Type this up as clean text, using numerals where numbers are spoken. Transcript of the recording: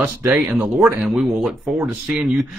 Blessed day in the Lord, and we will look forward to seeing you.